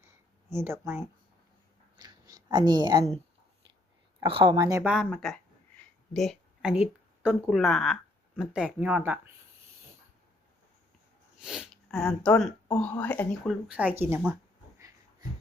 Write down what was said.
นี่ดอกไม้ อันนี้อัน เอาเข้ามาในบ้านมากะ เด้อันนี้ต้นกุหลาบมันแตกยอดละ อันต้น โอ้ย อันนี้คุณลูกชายกินยังวะ